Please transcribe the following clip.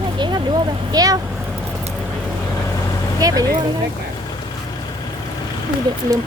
ให้เก๋ครับดูไปเก๋ เก๋ไปดูเลย ลืม